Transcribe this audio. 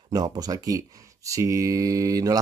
No, pues aquí, si no la